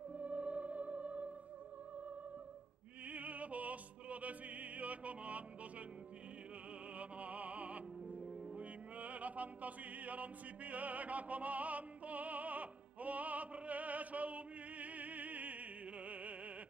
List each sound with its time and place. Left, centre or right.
0.1 s music: right
3.1 s opera: right
7.0 s music: right
16.1 s opera: right